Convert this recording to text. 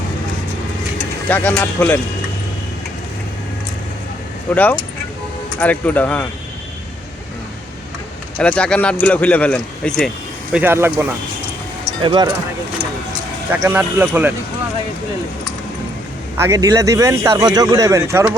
চাকা নাট খোলেন, ওটাও আর একটু ওটাও, হ্যাঁ। এটা চাকার নাটগুলো খুলে ফেলেন, হয়েছে হয়েছে, আর লাগবো না। এবার চাকার নাটগুলো খোলেন, আগে ঢিলা দিবেন, তারপর জগ উঠাবেন। সর্ব।